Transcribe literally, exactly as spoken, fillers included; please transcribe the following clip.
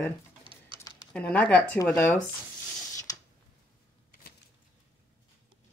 And then I got two of those.